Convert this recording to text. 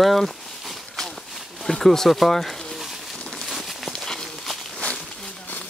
Around. Pretty cool so far.